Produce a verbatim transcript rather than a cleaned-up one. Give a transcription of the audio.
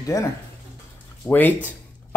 Dinner. Wait.